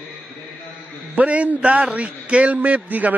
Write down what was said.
Brenda Riquelme, dígame.